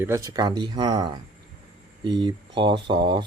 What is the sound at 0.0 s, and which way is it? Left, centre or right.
Speech, centre.